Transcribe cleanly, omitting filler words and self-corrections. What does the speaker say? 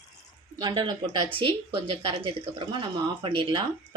மண்டலம் போட்டாச்சு. கொஞ்சம் கரைஞ்சதுக்கப்புறமா நம்ம ஆஃப் பண்ணிடலாம்.